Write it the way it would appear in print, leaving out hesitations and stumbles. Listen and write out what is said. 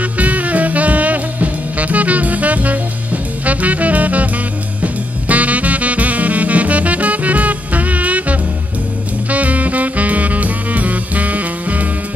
(no speech)